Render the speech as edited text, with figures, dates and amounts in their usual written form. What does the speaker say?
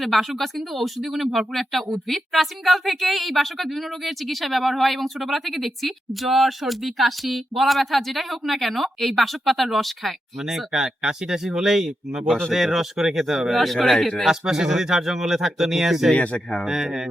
বাসক গাছ কিন্তু ঔষধি গুণে ভরপুর একটা উদ্ভিদ। প্রাচীনকাল থেকেই এই বাসক গাছ বিভিন্ন রোগের চিকিৎসায় ব্যবহার হয় এবং ছোটবেলা থেকে দেখছি জ্বর, সর্দি, কাশি, গলা ব্যথা যেটাই হোক না কেন এই বাসক পাতার রস খায়। মানে কাশি টাশি হলেই বলতো যে এর রস করে খেতে হবে। রস করে খেতে। আশপাশে যদি ঝাড় জঙ্গলে থাকতো নিয়ে আসে। নিয়ে এসে খাওয়া হ্যাঁ হ্যাঁ।